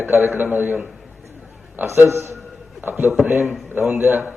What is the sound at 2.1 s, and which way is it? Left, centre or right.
Speech, right.